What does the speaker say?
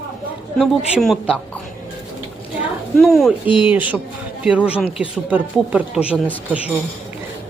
Ну, в общем, отак. Ну, і щоб піроженки супер-пупер, теж не скажу.